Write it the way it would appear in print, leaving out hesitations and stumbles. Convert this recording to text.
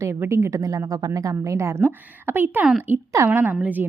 എവിടെയും കിട്ടുന്നില്ല എന്നൊക്കെ പറഞ്ഞ് കംപ്ലൈന്റ് ആയിരുന്നു. അപ്പോൾ ഇത്തവണ നമ്മൾ